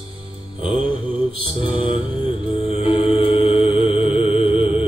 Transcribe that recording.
Of silence.